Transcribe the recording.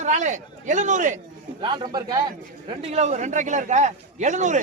இறாலு 700. இறால் ரொம்ப இருக்க, 2 கிலோ 2.5 கிலோ இருக்க, 700.